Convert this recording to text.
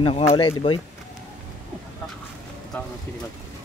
Tingnan ko nga ulit, Eddie Boy. Ito ang silibat.